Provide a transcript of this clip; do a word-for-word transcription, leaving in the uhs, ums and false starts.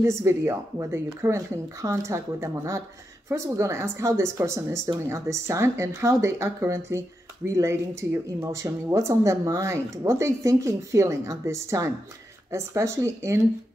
This video, whether you're currently in contact with them or not. First, we're gonna ask how this person is doing at this time and how they are currently relating to you emotionally, what's on their mind, what they're thinking, feeling at this time, especially in